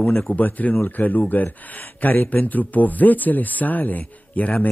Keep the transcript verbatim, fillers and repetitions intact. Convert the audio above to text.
Cu bătrânul călugăr, care pentru povețele sale era